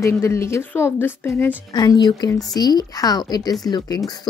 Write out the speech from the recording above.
The leaves of the spinach, and you can see how it is looking so